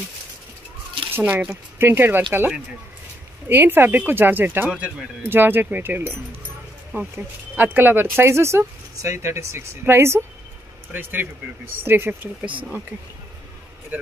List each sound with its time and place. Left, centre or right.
1.1 s speech: right
4.6 s speech: centre
5.3 s speech: right
12.4 s speech: centre